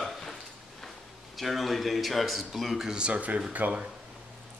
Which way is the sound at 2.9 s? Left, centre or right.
Right.